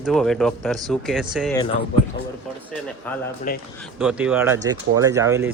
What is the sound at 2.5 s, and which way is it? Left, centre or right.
Speech, centre.